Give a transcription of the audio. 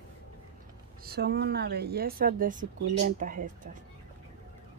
Son una belleza de suculentas estas.